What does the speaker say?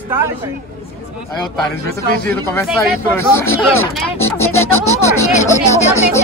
Aí, otário, devia ter pedido, começa aí, trouxa. Né? Vocês é tão fofoqueiros, vocês.